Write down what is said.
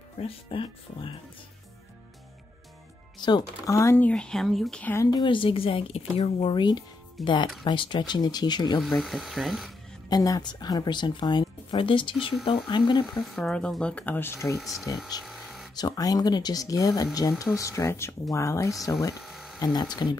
Press that flat. So on your hem, you can do a zigzag if you're worried that by stretching the t-shirt you'll break the thread, and that's 100% fine. For this t-shirt though, I'm going to prefer the look of a straight stitch. So I'm going to just give a gentle stretch while I sew it, and that's going to